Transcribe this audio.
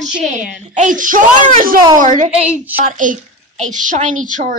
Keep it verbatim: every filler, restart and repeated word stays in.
Chan. A Charizard. A got a a shiny Charizard.